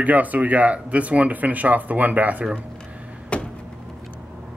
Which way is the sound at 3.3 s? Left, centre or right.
Left.